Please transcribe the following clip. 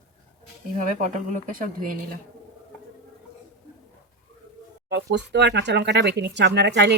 এইভাবে পটলগুলোকে সব ধুয়ে নিলাম। পোস্ত আর কাঁচা লঙ্কাটা বেটে নিচ্ছি। আপনারা চাইলে।